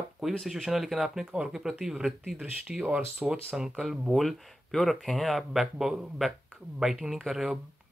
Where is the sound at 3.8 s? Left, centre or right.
Centre.